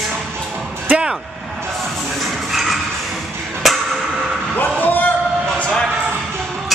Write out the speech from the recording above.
Down. One more.